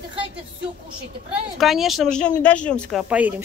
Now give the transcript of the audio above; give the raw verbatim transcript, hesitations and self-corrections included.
Отдыхайте, все кушайте, правильно? Конечно, мы ждем не дождемся, когда поедем.